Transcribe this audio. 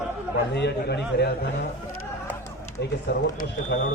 त्यांनी या ठिकाणी खऱ्या अर्थानं एक सर्वोत्कृष्ट खेळाडू.